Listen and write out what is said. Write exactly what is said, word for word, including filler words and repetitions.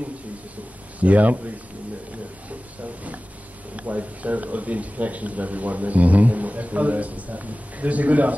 To sort of Yeah. self-policing in a, in a sort of self sort of way, because of the interconnections of everyone. There's Mm-hmm. There's a good.